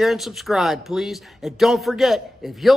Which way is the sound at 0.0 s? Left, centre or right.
Centre.